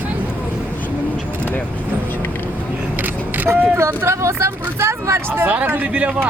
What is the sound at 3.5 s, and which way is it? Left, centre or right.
Speech, right.